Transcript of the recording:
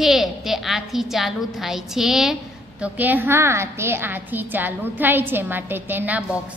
છે તે આથી ચાલુ થાય છે? તો કે હા, તે આથી ચાલુ થાય છે, માટે તેના બોક્સ.